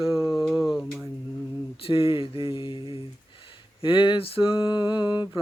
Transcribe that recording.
మంచిది. యేసు.